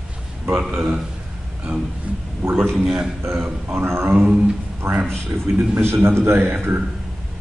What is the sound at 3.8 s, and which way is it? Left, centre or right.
A man's voice, right.